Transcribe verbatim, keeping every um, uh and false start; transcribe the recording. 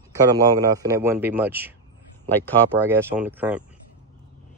Cut them long enough and it wouldn't be much like copper, I guess, on the crimp.